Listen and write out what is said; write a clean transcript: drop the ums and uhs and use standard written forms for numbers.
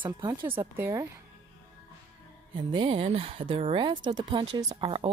Some punches up there. And then the rest of the punches are